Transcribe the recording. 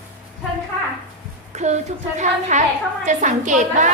เชิญค่ะ คือทุกท่านคะจะสังเกตว่า